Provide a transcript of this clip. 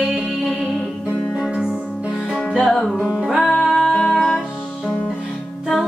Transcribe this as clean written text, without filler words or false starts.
The rush, the